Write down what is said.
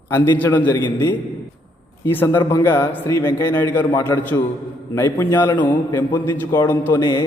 అందించడం జరిగింది. ఈ సందర్భంగా శ్రీ వెంకయ్యనాయుడు గారు మాట్లాడుతూ, నైపుణ్యాలను పెంపొందించుకోవడంతోనే.